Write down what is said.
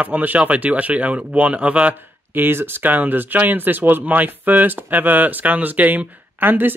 On the shelf, I do actually own one other, is Skylanders Giants. This was my first ever Skylanders game, and this